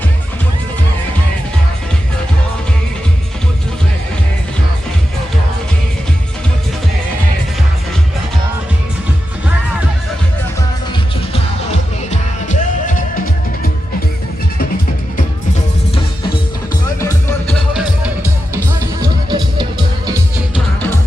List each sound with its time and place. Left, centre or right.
12.5 s music: left
17.0 s music: centre
19.0 s music: centre